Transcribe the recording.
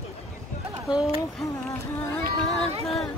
हो हा हा हा हा.